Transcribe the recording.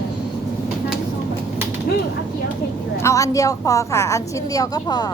เอาอันเดียวพอค่ะ อันชิ้นเดียวก็พอ